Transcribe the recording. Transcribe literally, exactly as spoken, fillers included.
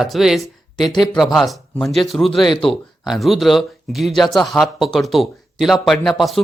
त्याच वेळेस तेथे प्रभास म्हणजेच रुद्र येतो आणि रुद्र गिरिजाचा हात पकडतो, तिला पडण्यापासून.